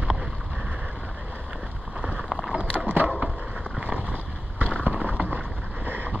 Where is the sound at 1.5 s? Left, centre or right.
Right.